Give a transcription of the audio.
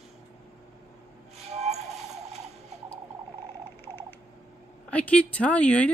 I keep telling you, I